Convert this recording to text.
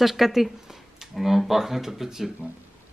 Сашка, ты? Ну, пахнет аппетитно.